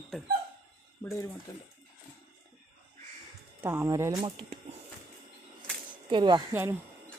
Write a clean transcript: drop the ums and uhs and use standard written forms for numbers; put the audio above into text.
ഇവിടെ ഒരു മുട്ടുണ്ട്, താമരയിലും മൊട്ടിട്ടു. കയറുക ഞാനും.